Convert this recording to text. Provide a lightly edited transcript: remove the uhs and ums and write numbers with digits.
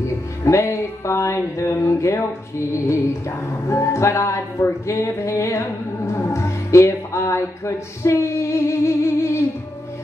May find him guilty, but I'd forgive him if I could see.